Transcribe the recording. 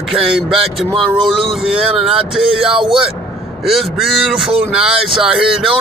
Came back to Monroe, Louisiana, and I tell y'all what, it's beautiful, nice out here. Don't